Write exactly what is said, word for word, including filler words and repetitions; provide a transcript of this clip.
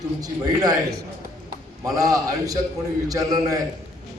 तुमची बहीण आहे. मला आयुष्यात कोणी विचारलं नाही.